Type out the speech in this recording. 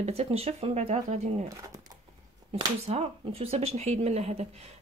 دابا تتنشف، ومن بعد عاد غادي نسوسها باش نحيد منها هذاك.